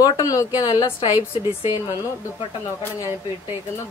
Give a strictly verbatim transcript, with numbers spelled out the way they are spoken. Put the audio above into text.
Bottom നോക്കിയാൽ നല്ല stripes design വന്നു. ദുപ്പട്ട നോക്കണം, ഞാനിപ്പോൾ ഇട്ടേക്കുന്ന.